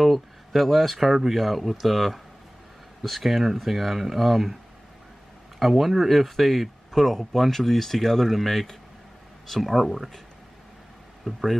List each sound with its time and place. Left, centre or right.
0.0 s speech: centre
5.6 s speech: centre
11.3 s speech: centre